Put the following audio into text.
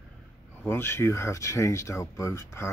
Once you have changed out both